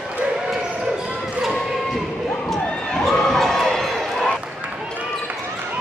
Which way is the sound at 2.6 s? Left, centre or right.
Centre.